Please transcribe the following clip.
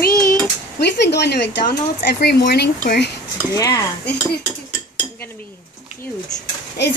Me. We've been going to McDonald's every morning for... Yeah. I'm gonna be huge. Is